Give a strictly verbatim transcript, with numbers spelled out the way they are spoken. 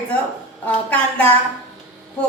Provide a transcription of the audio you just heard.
कांदा.